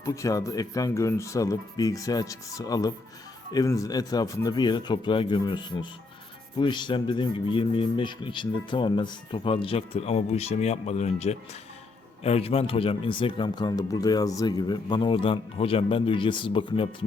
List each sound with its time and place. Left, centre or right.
0.0 s speech: centre